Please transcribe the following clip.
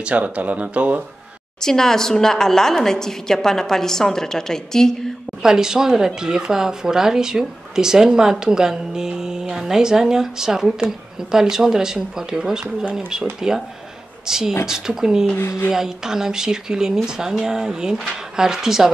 Tsy ara-dalàna tao. Tsy nahazoana alalana ity fikapana palissandre tratra ity. Palissandre dia efa voarara izy io, dia izay no mahatonga ny anay zany sarotiny. Ny palissandre sy ny bois de rose aloha zany amin'izao dia tsy tokony ahitana mi-circuler mihitsy zany eny. Ary ity.